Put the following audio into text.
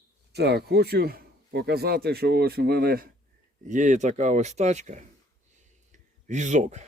Так, хочу показати, що ось у мене є така ось тачка. Візок.